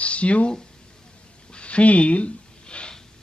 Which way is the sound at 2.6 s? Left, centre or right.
Left.